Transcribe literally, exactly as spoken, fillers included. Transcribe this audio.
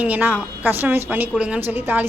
நீங்கன்னா customise பண்ணி கொடுங்கன்னு சொல்லி தாலி.